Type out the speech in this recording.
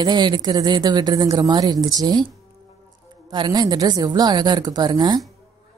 எதை எடுக்கிறது எதை விடுறதுங்கிற மாதிரி இருந்துச்சு. பாருங்கள், இந்த ட்ரெஸ் எவ்வளோ அழகாக இருக்குது பாருங்கள்.